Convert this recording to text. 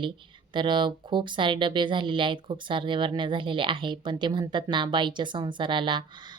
तर खूप सारे डबे झालेले आहेत, खूप सारे बरण्या झालेले आहे. पण ते म्हणतात ना, बाईच्या संसाराला.